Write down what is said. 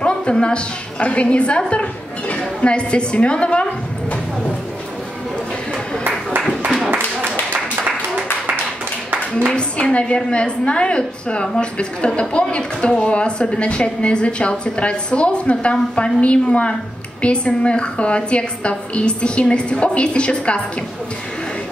Фронта наш организатор Настя Семенова. Не все, наверное, знают, может быть, кто-то помнит, кто особенно тщательно изучал тетрадь слов, но там помимо песенных текстов и стихийных стихов есть еще сказки.